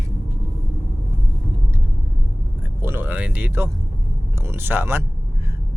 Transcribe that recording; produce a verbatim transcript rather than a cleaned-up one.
Ay, puno na rin dito. Naunsa man.